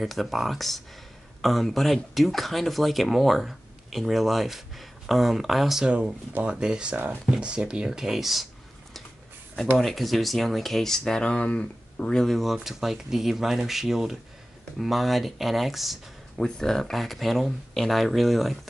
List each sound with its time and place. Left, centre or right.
0.0 s speech: centre
5.9 s speech: centre
9.8 s speech: centre
16.3 s speech: centre